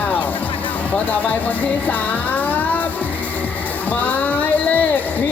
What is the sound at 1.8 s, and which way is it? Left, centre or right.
Music, left.